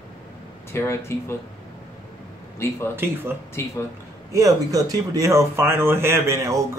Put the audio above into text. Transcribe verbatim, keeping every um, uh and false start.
Tara, Tifa, Leafa, Tifa. Tifa. Yeah, because Tifa did her final heaven and old.